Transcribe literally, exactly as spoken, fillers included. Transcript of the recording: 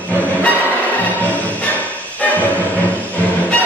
(no speech)